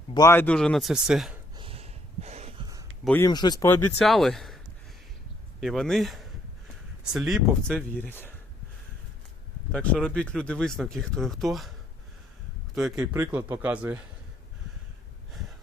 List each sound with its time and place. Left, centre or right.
0.1 s speech: centre
1.5 s snort: right
3.0 s speech: centre
9.7 s speech: centre
12.7 s speech: centre